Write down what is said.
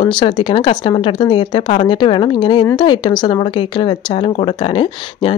ഒന്ന് ശ്രദ്ധിക്കണം, കസ്റ്റമറിന്റെ അടുത്ത് നേരത്തെ പറഞ്ഞിട്ട് വേണം ഇങ്ങനെ എന്ത് ഐറ്റംസ് നമ്മുടെ കേക്കിൽ വെച്ചാലും കൊടുക്കാൻ. ഞാൻ